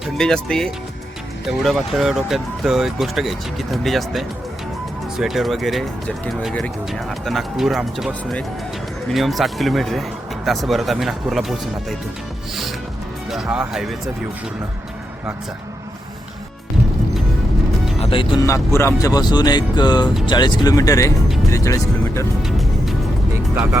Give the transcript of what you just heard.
थंडी जास्त आहे, एवढं मात्र डोक्यात एक गोष्ट घ्यायची की थंडी जास्त आहे. स्वेटर वगैरे, जर्किन वगैरे घेऊन या. आता नागपूर आमच्यापासून एक मिनिमम 60 किलोमीटर आहे. एक तासाभरात आम्ही नागपूरला पोहोचून आता इथून. तर हा हायवेचा व्ह्यू पूर्ण मागचा. आता इथून नागपूर आमच्यापासून एक 40 किलोमीटर आहे, 43 किलोमीटर. एक काका.